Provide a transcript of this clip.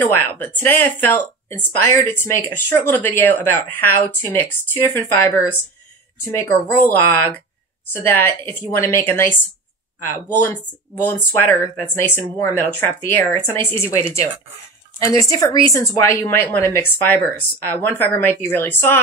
A while, but today I felt inspired to make a short little video about how to mix two different fibers to make a Rolag, so that if you want to make a nice woolen sweater that's nice and warm that'll trap the air, it's a nice easy way to do it. And there's different reasons why you might want to mix fibers. One fiber might be really soft.